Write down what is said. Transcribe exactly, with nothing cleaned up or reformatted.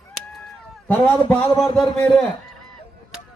తర్వాత బాధపడతారు మీరే.